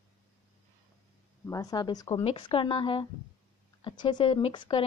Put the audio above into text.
बस अब इसको मिक्स करना है, अच्छे से मिक्स करें।